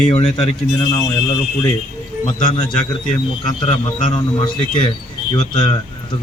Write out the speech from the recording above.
7ನೇ ತಾರೀಕಿನ ದಿನ ನಾವು ಎಲ್ಲರೂ ಕೂಡಿ ಮತದಾನ ಜಾಗೃತಿಯ ಮುಖಾಂತರ ಮತದಾನವನ್ನು ಮಾಡಿಸಲಿಕ್ಕೆ ಇವತ್ತು.